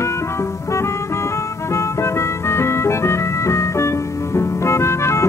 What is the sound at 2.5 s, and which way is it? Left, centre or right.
Music, left.